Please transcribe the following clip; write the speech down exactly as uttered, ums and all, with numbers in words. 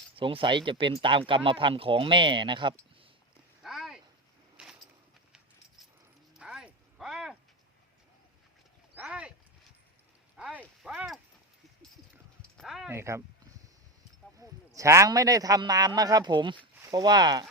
สงสัยจะเป็นตามกรรมพันธุ์ของแม่นะครับ ซ้าย ซ้ายขวา ซ้าย ซ้ายขวา ซ้าย นี่ครับ ช้างไม่ได้ทำนานนะครับผม เพราะว่า